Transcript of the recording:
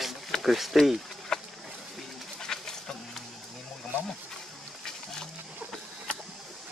Christy. មានមួយកំមុំ។